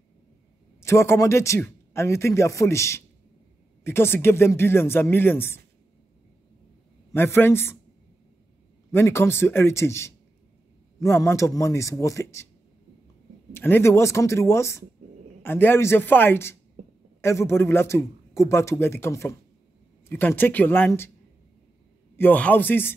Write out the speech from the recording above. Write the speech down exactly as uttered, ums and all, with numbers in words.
to accommodate you, and you think they are foolish because you gave them billions and millions. My friends, when it comes to heritage, no amount of money is worth it. And if the worst come to the worst, and there is a fight, everybody will have to go back to where they come from. You can take your land, your houses.